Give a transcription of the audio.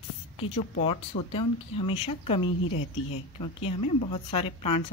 के जो पॉट्स होते हैं उनकी हमेशा कमी ही रहती है, क्योंकि हमें बहुत सारे प्लांट्स।